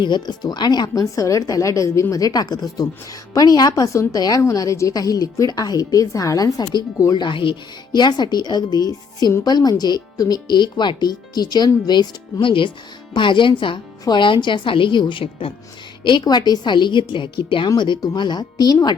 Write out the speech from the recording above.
निघत असतो आणि आपण सरळ त्याला डस्टबिनमध्ये टाकत असतो. पण यापासून तयार होणारे जे काही लिक्विड आहे ते झाडांसाठी गोल्ड आहे. यासाठी अगदी सिंपल म्हणजे तुम्ही एक वाटी किचन वेस्ट म्हणजेच भाज्यांचा, फळांच्या साली घेऊ शकता. एक वाटी साली घेतल्या की त्यामध्ये तुम्हाला 3 वाटी.